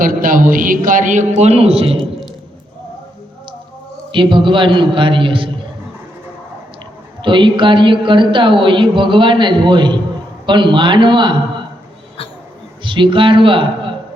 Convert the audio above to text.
કરતા હોય એ કાર્ય કોનું છે? એ ભગવાનનું કાર્ય છે. તો એ કાર્ય કરતા હોય એ ભગવાન જ હોય, પણ માનવા, સ્વીકારવા.